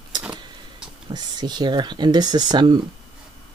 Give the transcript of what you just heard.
Let's see here. And this is some